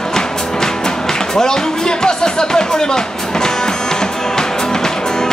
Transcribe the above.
Bon alors n'oubliez pas, ça s'appelle Haut les mains.